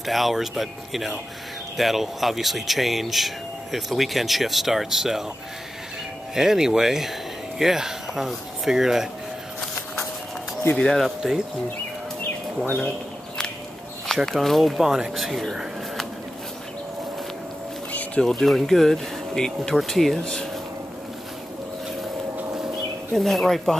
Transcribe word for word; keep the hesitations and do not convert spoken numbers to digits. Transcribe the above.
Hours, but you know, that'll obviously change if the weekend shift starts. So anyway, yeah, I figured I'd give you that update, and why not check on old Bonnix here. Still doing good, eating tortillas. Isn't that right, Bonix?